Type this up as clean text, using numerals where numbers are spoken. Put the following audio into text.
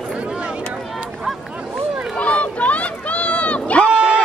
Go!